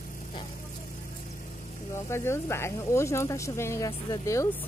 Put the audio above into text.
Vamos fazer os barros. Hoje não tá chovendo, graças a Deus.